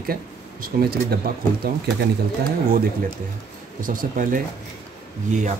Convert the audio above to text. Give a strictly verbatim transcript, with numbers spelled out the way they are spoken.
ठीक है, उसको मैं चलिए डब्बा खोलता हूँ, क्या क्या निकलता है वो देख लेते हैं। तो सबसे पहले ये आप।